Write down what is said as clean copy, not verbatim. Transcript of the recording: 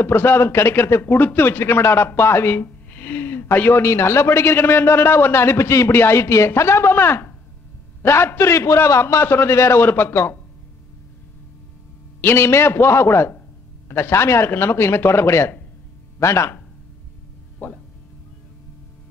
பிரசாதம் கிடைக்கிறத கொடுத்து வச்சிருக்கணும்டா பாவி. ஐயோ நீ நல்ல படிக்க இருக்கணுமே இருந்தாடா உன்னை அனுப்பிச்சு இப்படி ஆயிட்டியே. சதா போமா. ராத்திரி பூரா அம்மா சொன்னது வேற ஒரு பக்கம். இனிமே போக கூடாது அந்த சாமியாருக்கு நமக்கு இனிமே தொடர்பு கிடையாது, வேண்டாம் போல.